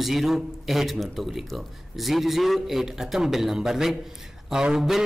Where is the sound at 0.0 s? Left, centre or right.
Centre.